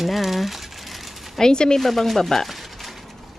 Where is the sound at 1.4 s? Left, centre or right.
Left.